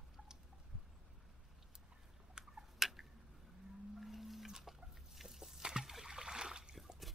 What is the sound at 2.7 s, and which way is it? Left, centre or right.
Tick-tock, centre.